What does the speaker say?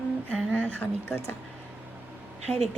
คราวนี้ก็จะ ให้เด็ก